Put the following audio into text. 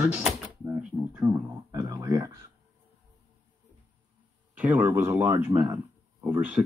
National Terminal at LAX. Taylor was a large man, over 6.